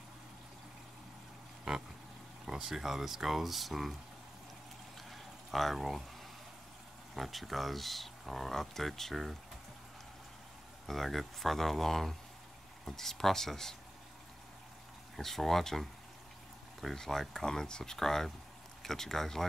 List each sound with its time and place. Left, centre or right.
1.7 s speech: centre
5.1 s pour: centre
7.2 s speech: centre
10.9 s speech: centre
15.1 s speech: centre